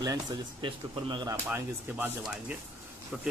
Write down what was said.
Blanks है, जैसे test paper में अगर आप आएंगे, इसके बाद जब आएंगे तो।